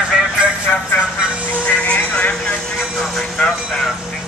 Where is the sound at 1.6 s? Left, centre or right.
Left.